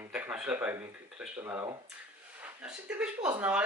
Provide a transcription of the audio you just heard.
Tak na ślepo, jakby mi ktoś to nalał. Znaczy ty byś poznał, ale